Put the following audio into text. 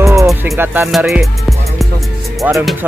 Singkatan dari Warung Sosis. Warung.